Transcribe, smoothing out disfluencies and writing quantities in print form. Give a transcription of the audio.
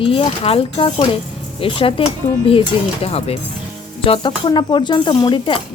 দিয়ে হালকা করে এর সাথে একটু ভেজে নিতে হবে, যতক্ষণ না পর্যন্ত মুড়িটা।